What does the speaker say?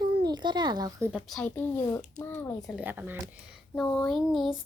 ช่วงนี้กระดาษเราคือแบบใช้ไปเยอะมากเลยจะเหลือประมาณน้อยนิด